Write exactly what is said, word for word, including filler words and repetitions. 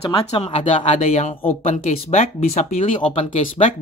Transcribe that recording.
Macam-macam, ada ada yang open case back, bisa pilih open case back.